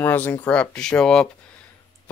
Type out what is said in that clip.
And crap to show up.